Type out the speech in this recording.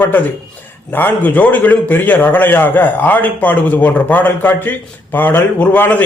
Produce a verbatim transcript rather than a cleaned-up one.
பட்டது. நான்கு ஜோடிகளும் பெரிய ரகளையாக ஆடி பாடுவது போன்ற பாடல் காட்சி பாடல் உருவானது.